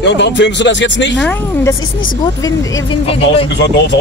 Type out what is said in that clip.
Ja, und warum filmst du das jetzt nicht? Nein, das ist nicht gut, wenn wir die Leute.